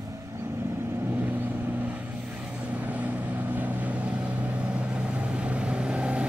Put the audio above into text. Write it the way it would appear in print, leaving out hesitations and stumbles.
(no speech)